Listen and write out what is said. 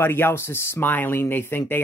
else is smiling, they think they